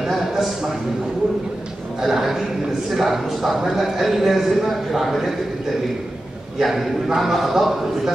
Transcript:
أنها تسمح بدخول العديد من السلع المستعملة اللازمة في العمليات الإنتاجية. يعني بمعنى أدق.